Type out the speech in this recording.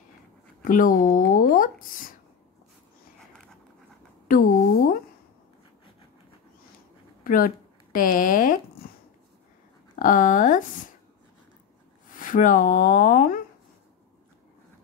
Clothes to protect us from.